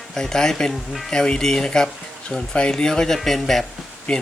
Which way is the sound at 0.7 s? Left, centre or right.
Centre.